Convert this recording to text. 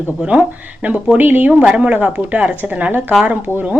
போகிறோம். நம்ம பொடியிலையும் வரமிளகா போட்டு அரைச்சதுனால காரம் போகிறோம்.